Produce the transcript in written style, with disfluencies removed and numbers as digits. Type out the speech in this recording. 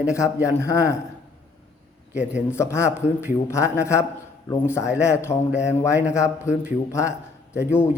นะครับ ยันห้า เกตเห็นสภาพพื้นผิวพระนะครับ ลงสายแร่ทองแดงไว้นะครับ พื้นผิวพระจะยู่